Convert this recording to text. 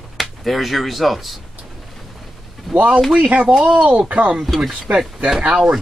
There's your results. While we have all come to expect that our